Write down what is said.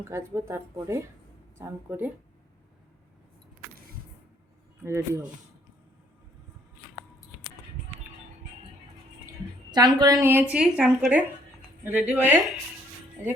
কাচবো, তারপরে চান করে রেডি হব। চান করে নিয়েছি, চান করে রেডি হয়ে এই যে।